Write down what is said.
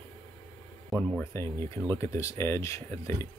One more thing, you can look at this edge at the